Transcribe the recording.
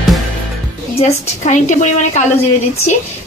Just খানিকটা পরিমাণে কালো জিরে দিচ্ছি।